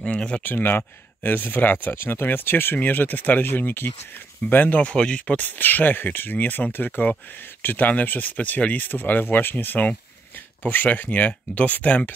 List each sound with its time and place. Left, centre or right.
0.0 s speech: centre
0.4 s speech: left
4.9 s speech: centre